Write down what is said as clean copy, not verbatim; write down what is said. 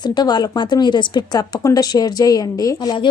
ఉంటే వాళ్ళకి మాత్రం ఈ రెసిపీ తప్పకుండా షేర్ చేయండి. అలాగే.